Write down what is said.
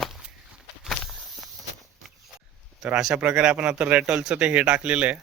तर अशा प्रकारे आपण आता रेटॉलचं ते हे टाकलेलं आहे.